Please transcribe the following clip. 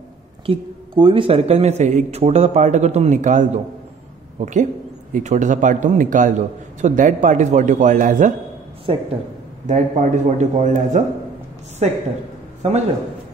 कि कोई भी सर्कल में से एक छोटा सा पार्ट अगर तुम निकाल दो, ओके, एक छोटा सा पार्ट तुम निकाल दो, so that part is what you called as a sector, that part is what you called as a sector, समझ रहे हो?